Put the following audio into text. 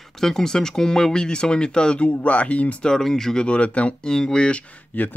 Portanto, começamos com uma edição limitada do Raheem Sterling, jogador então inglês e então